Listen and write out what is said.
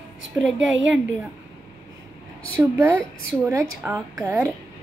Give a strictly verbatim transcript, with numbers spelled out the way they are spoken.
Spread आई India. सुबह सूरज आकर।